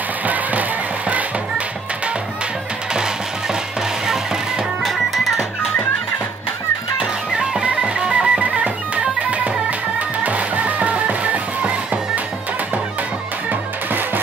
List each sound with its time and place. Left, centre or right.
0.3 s music: right
4.8 s music: centre
7.3 s music: centre
13.5 s music: right